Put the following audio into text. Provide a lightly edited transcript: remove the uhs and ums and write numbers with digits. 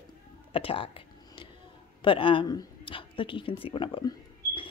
attack. But look, you can see one of them.